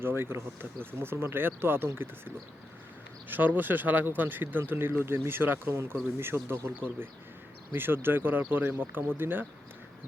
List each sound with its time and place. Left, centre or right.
0.0 s speech: right